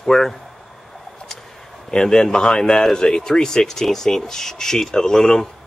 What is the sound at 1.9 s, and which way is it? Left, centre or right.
Speech, centre.